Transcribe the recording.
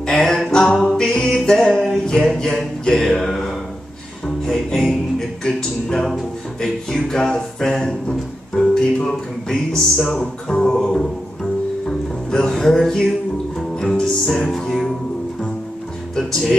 And I'll be there, yeah, yeah, yeah. Hey, ain't it good to know that you got a friend? But people can be so cold. They'll hurt you and desert you. They'll take